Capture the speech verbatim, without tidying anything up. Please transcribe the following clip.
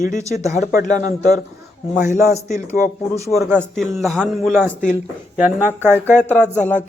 ईडीची धाड पडल्यानंतर महिला असतील किंवा पुरुष वर्ग असतील, लहान मुलं असतील, यांना काय काय त्रास झाला?